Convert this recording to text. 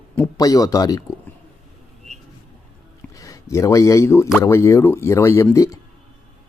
30వ తారీఖు, 25, 27, 28.